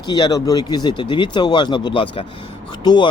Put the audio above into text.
Які я роблю реквізити. Дивіться уважно, будь ласка. Хто